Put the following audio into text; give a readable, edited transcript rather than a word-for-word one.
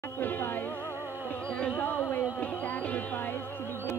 Sacrifice. There is always a sacrifice to begin.